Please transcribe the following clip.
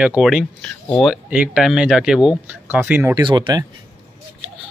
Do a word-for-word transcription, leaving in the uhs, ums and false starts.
According, और एक time में जाके वो काफ़ी नोटिस होते हैं।